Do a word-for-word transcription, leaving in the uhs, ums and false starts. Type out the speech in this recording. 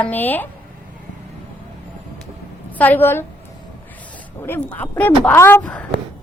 মেয়ে, সরি বল। ওরে বাপরে বাপ।